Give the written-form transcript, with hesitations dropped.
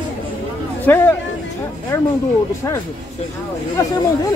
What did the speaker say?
Você é irmão do Sérgio? Ah, você é irmão dele?